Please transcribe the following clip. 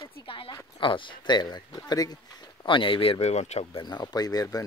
Cigány lett. Az, tényleg. Pedig anyai vérből van csak benne, apai vérből.